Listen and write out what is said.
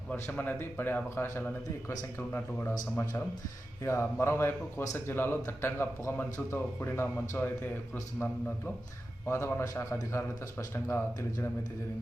వర్షం అనేది పడే అవకాశాలు అనేది ఎక్కువ సంఖ్యలో ఉన్నట్లు కూడా సమాచారం. ఇక మరోవైపు కోస్తా జిల్లాలో దట్టంగా పొగ మంచుతో కూడిన మంచు అయితే కురుస్తుందన్నట్లు వాతావరణ శాఖ అధికారులు అయితే స్పష్టంగా తెలియజేయడం అయితే జరిగింది.